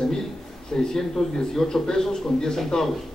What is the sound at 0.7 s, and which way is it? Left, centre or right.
A man's voice, centre.